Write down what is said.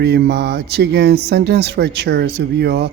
တွေမှာအခြေခံ sentence structure ဆိုပြီးတော့။